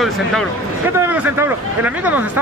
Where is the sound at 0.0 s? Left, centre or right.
Centre.